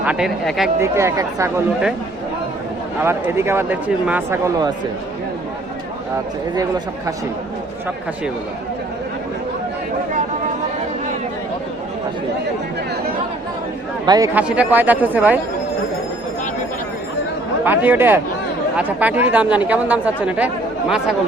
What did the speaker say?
হাটের এক এক দিকে এক এক ছাগল উঠে, আবার এদিকে আবার দেখছি মা ছাগলও আছে। আচ্ছা, এই যে এগুলো সব খাসি, সব খাসি এগুলো খাসি। ভাই, এই খাসিটা কয় দাঁত হচ্ছে ভাই? পাটি ওটা? আচ্ছা, পাটিরই দাম জানি, কেমন দাম চাচ্ছেন এটা? মা ছাগল।